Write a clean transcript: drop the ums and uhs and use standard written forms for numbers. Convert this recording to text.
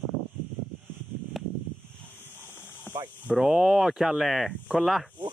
Bra, Kalle! Kolla!